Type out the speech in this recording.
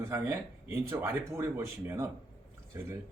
영상의 왼쪽 아랫부분에 보시면은 저희들.